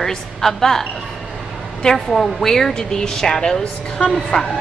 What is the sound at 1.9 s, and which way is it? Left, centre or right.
A woman's voice, centre.